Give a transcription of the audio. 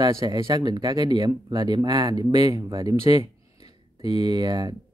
Ta sẽ xác định các cái điểm là điểm A, điểm B và điểm C. Thì.